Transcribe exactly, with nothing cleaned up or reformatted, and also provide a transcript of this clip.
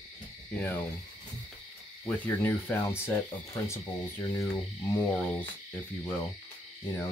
you know, with your newfound set of principles, your new morals, if you will. You know,